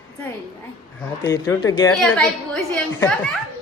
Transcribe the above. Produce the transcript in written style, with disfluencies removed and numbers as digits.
જઈ લ્યો, હા, તે તૂટી ગયા એટલે. ટેપ આપ્યું હશે એમ કહો ને.